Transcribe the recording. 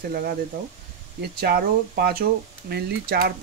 से लगा देता हूँ। ये चारों पांचों मेनली चार।